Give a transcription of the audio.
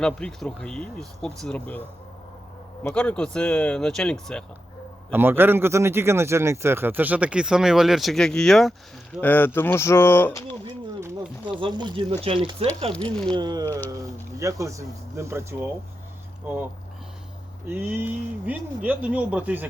Напріг трохи і хлопці зробили. Макаренко — це начальник цеха. А Макаренко — це не тільки начальник цеха, це ще такий самий Валерчик, як і я. Да. Тому що Ну, він на заводі начальник цеха, я колись з ним працював. О. І я до нього обратився.